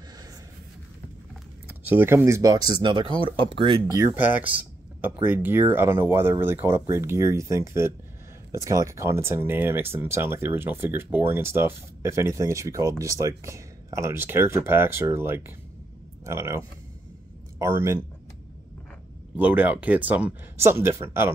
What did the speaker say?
So they come in these boxes. Now they're called upgrade gear packs. Upgrade gear. I don't know why they're really called upgrade gear. You think that that's kind of like a condescending name. It makes them sound like the original figure's boring and stuff. If anything, it should be called just like, I don't know, just character packs or like, I don't know, armament loadout kit, something different. I don't